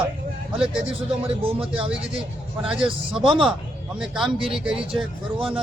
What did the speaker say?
એટલે તે દિવસે તો અમારી બહુમતી આવી ગઈ હતી, પણ આજે સભામાં અમે કામગીરી કરી છે. ગરવાના.